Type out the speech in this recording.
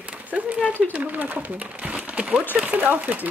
Ist das in der Tüte? Muss mal gucken. Die Brotchips sind auch für dich.